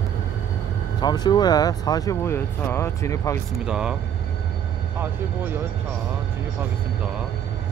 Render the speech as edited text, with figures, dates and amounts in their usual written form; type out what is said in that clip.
잠시 후에 45열차 진입하겠습니다. 45열차 진입하겠습니다.